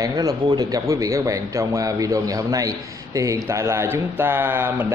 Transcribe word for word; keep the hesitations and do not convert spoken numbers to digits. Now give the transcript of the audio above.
Rất là vui được gặp quý vị các bạn trong video ngày hôm nay. Thì hiện tại là chúng ta mình.